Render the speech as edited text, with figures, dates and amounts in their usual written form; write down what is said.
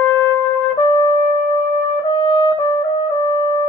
(no speech)